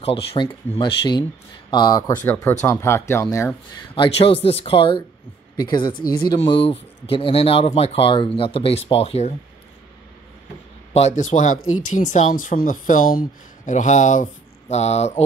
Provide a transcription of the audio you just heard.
Called a shrink machine. Of course, we got a proton pack down there. I chose this cart because it's easy to move, get in and out of my car. We've got the baseball here. But this will have 18 sounds from the film. It'll have